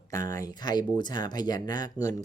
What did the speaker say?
ตาย ใครบูชาพญานาคเงิน